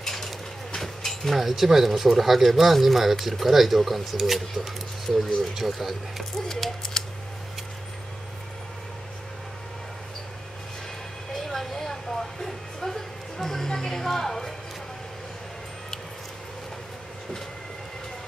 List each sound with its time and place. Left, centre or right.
0.0 s a sound: centre
1.4 s speech: centre
5.6 s speech: centre
6.8 s a sound: centre
11.3 s vehicle: centre
12.4 s music: centre